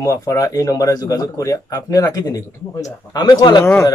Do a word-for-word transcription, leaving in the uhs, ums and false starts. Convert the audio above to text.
আপনারা এই নম্বরে যোগাযোগ করে আপনি রাখি দিন এগুলো। আমি খোয়া লাগতো না।